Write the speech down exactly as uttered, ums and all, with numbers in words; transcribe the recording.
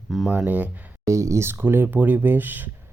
মানে এই স্কুলের পরিবেশ।